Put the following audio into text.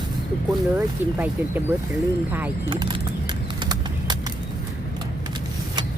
ทุกคนเอ้ย กินไปจนจะเบิด จะลืมถ่ายคลิป